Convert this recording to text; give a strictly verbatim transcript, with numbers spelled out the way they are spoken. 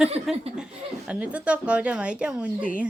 Anh nó tôi có cho mấy cho mình đi.